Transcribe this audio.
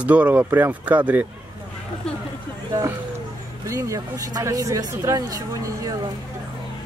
Здорово, прям в кадре. Да. Блин, я кушать хочу, я с утра ничего не ела.